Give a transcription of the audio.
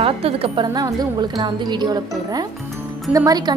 பார்த்ததுக்கப்புறம் தான் வந்து உங்களுக்கு நான் வந்து வீடியோவில் போடுறேன். இந்த மாதிரி.